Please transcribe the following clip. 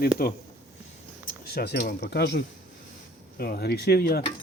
Не то. Зараз я вам покажу. Грішив я.